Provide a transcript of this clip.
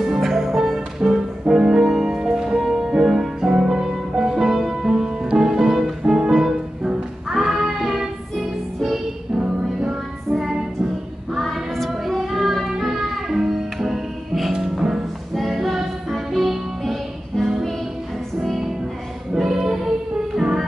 I am 16, going on 17. I know that I'm naive. The looks I meet, they tell me I'm sweet, and willingly I.